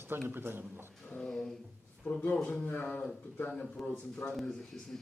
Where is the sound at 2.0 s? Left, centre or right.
Left.